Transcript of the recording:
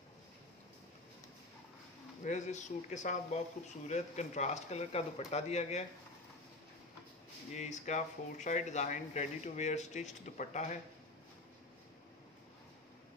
इस सूट के साथ बहुत खूबसूरत कंट्रास्ट कलर का दुपट्टा दिया गया है। ये इसका four side design ready to wear stitched dupatta है।